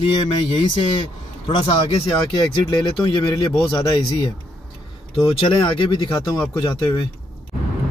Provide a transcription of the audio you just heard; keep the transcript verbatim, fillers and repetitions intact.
लिए मैं यहीं से थोड़ा सा आगे से आके एग्ज़िट ले लेता हूँ, ये मेरे लिए बहुत ज़्यादा इजी है। तो चलें आगे भी दिखाता हूँ आपको जाते हुए।